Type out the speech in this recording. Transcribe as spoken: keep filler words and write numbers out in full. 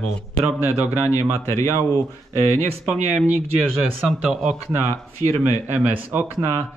Drobne dogranie materiału. Nie wspomniałem nigdzie, że są to okna firmy M S Okna.